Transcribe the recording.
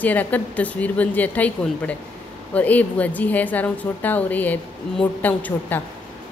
चेहरा कद तस्वीर बन जाए ठा ई कोन पड़े। और ए बुआ जी है सारा छोटा और ये है मोटा छोटा।